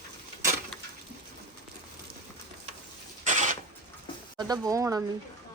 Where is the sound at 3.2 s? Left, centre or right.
Right.